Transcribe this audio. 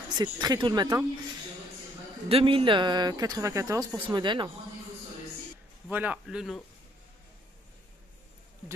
C'est très tôt le matin. 2094 pour ce modèle. Voilà le nom.